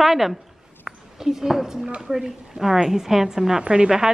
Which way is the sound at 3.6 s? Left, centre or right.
Right.